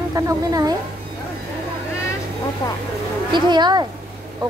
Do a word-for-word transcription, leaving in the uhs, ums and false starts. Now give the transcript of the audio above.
Con ông thế này. Chị Thùy ơi.